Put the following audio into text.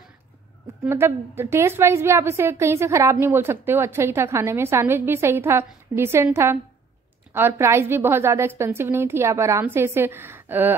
मतलब taste wise भी आप इसे कहीं से ख़राब नहीं बोल सकते हो, अच्छा ही था खाने में। सैंडविच भी सही था, डिसेंट था और प्राइस भी बहुत ज़्यादा एक्सपेंसिव नहीं थी। आप आराम से इसे।